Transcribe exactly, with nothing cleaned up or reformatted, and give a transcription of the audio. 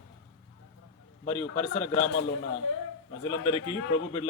మరియు పరిసర గ్రామాల్లో ఉన్న ప్రజలందరికీ, ప్రభు బిడ్డల.